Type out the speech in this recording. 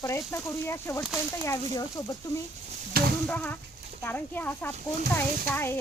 प्रयत्न करूया. शेवटपर्यंत या व्हिडिओसोबत तुम्ही जोडून राहा, कारण की हा साप कोणता आहे, काय आहे.